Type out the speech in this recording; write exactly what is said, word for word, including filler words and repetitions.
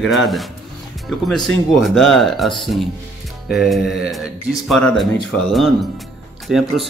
Eu comecei a engordar assim, é, disparadamente falando, tem aproximadamente